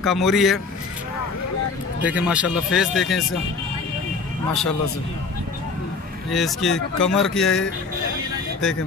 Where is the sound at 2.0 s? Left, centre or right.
Centre.